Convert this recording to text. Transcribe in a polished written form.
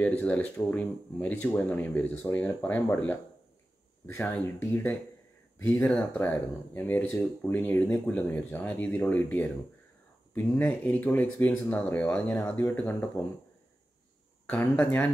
വിചാരിച്ചത് അലസ്റ്റർ ഓവറീം മരിച്ചു പോയെന്നാണ് ഞാൻ വിചാരിച്ചത്. സോറി, അങ്ങനെ പറയാൻ പാടില്ല. പക്ഷേ ആ ഇടിയുടെ ഭീകരത അത്രയായിരുന്നു. ഞാൻ വിചാരിച്ച് പുള്ളിനെ എഴുന്നേക്കില്ലെന്ന് വിചാരിച്ചു. ആ രീതിയിലുള്ള ഇടിയായിരുന്നു. പിന്നെ എനിക്കുള്ള എക്സ്പീരിയൻസ് എന്താണെന്നറിയോ? അത് ഞാൻ ആദ്യമായിട്ട് കണ്ടപ്പം ഞാൻ.